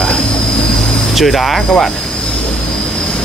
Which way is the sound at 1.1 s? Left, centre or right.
Centre.